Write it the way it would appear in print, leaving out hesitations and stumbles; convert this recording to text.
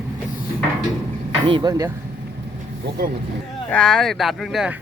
นี่เบิ่งเดี๋ยว ตกลงกัน ดัดมึงเด้อ